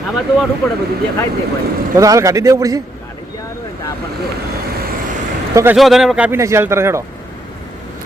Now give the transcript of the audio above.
આમાં તો વાઢવું પડે, બધું દેખાય જ નહીં કોઈ. તો તો હાલ કાઢી દેવું પડશે. કાઢી જ દેવાનું હોય ને તો આપણને જો. તો કશો વાંધો નહીં, આપણે કાપી નાખીએ હાલ તરત, હેડો.